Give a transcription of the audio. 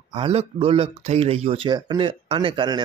હાલક ડોલક થઈ રહ્યો છે અને આને કારણે.